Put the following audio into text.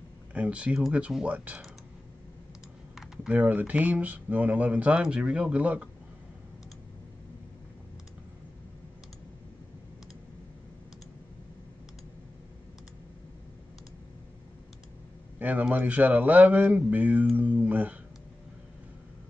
And see who gets what. There are the teams going 11 times. Here we go. Good luck. And the money shot 11. Boom.